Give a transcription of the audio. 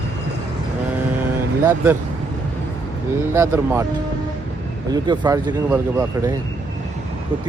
Leather mart, UK fried chicken बल्कि बड़ा खड़े हैं। कोई।